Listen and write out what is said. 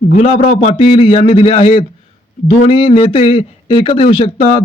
गुलाबराव पाटील यांनी दिले आहेत. दोन्ही नेते एकत्र येऊ शकतात.